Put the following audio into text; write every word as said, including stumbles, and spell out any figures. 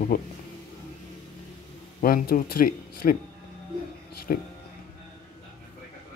One, two, three, sleep. Sleep.